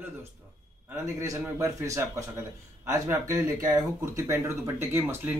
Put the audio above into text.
Hello दोस्तों, Anandi creation में एक बार फिर से आपका स्वागत है। आज मैं आपके लिए लेके आया हूँ कुर्ती पैंट और दुपट्टे की मसलिन।